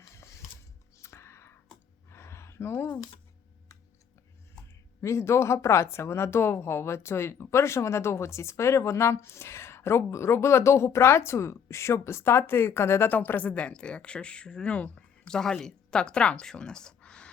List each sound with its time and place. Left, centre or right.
0.1 s music: left
2.0 s a sound: left
4.9 s speech: left
13.1 s speech: left
15.3 s speech: centre